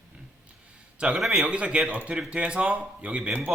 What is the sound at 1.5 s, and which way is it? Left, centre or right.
Speech, centre.